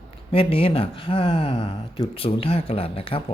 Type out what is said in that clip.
เม็ดนี้หนัก 5.05 กะรัตนะครับ